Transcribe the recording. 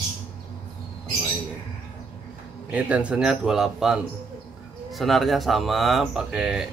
Sama ini. Ini tensionnya 28. Senarnya sama, pakai